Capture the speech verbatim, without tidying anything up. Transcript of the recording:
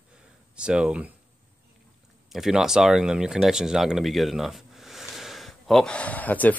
So if you're not soldering them, your connection's not gonna be good enough. Well, that's it.